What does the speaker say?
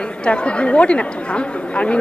এটা খুব রিওয়ার্ডিং একটা কাম। আমি।